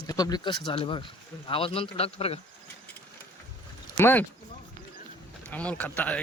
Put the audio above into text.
Public कसं चालू बघा. आवाज नंतर टाकतो बरं का. मग अमोल खत्ता.